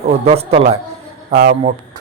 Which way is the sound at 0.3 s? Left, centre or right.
Right.